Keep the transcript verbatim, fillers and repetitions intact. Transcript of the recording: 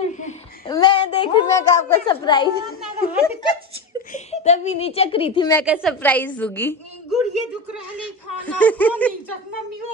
मैं देखी, मैं आपको सरप्राइज तभी नहीं चक रही थी, मैं क्या सरप्राइज दूंगी। गुड़िए दुख रहा खाना खानी मम्मी।